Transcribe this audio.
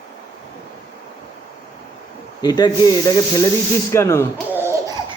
এটাকে ফেলে দিয়েছিস কেন?